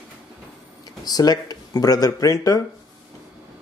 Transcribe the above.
Select Brother printer.